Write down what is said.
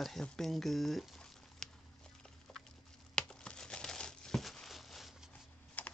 Have been good.